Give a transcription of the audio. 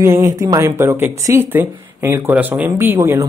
Bien en esta imagen, pero que existe en el corazón en vivo y en los